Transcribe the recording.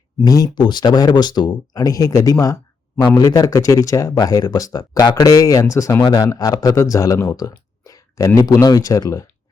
मी पोस्टाबाहेर बसतो आणि हे गदिमा मामलेदार कचेरीच्या बाहेर बसतात. काकडे यांचं समाधान अर्थातच झालं नव्हतं. त्यांनी पुन्हा विचारलं.